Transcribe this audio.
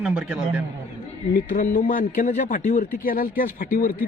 Number केला त्यानं. मित्रांनो, मानक्यानं ज्या फाटीवरती केला त्याच फाटीवरती.